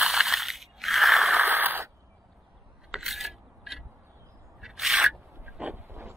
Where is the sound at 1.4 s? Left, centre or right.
Right.